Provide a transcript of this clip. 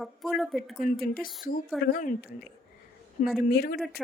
పప్పులో పెట్టుకుని తింటే సూపర్గా ఉంటుంది. మరి మీరు కూడా.